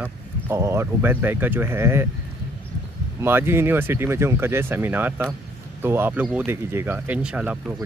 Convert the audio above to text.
और उबैद भाई का जो है माजी यूनिवर्सिटी में जो उनका जो है सेमिनार था, तो आप लोग वो देख लीजिएगा। इंशाल्लाह आप लोगों को।